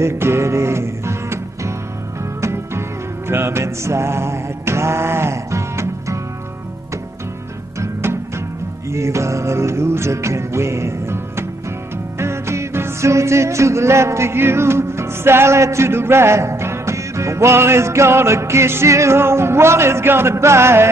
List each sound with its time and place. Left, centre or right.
0.0 s music: right
7.8 s music: right